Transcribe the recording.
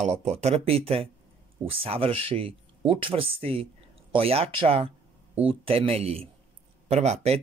Potrpite, usavrši, učvrsti, ojača, utemelji. Prva.